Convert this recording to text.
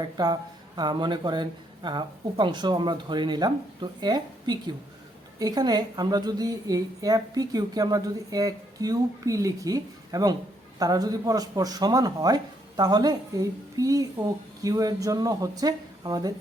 একটা মনে করেন উপাংশ আমরা ধরে নিলাম, তো A P Q. এখানে আমরা যদি এই এ পি কিউকে আমরা যদি এ কিউ পি লিখি এবং তারা যদি পরস্পর সমান হয়, তাহলে এই P O Q এর জন্য হচ্ছে আমাদের।